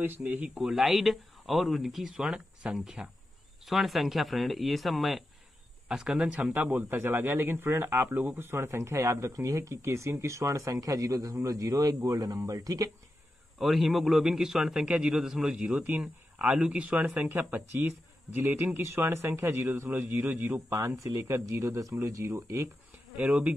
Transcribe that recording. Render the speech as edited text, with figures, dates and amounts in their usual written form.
स्नेही collide और उनकी स्वर्ण संख्या। स्वर्ण संख्या फ्रेंड, ये सब मैं स्कंदन क्षमता बोलता चला गया, लेकिन फ्रेंड आप लोगों को स्वर्ण संख्या याद रखनी है कि केसिन की स्वर्ण संख्या 0.01 गोल्ड नंबर, ठीक है, और हीमोग्लोबिन की स्वर्ण संख्या 0.03, आलू की स्वर्ण संख्या 25, जिलेटिन की स्वर्ण संख्या 0.005 से लेकर 0.01, एरोबिक।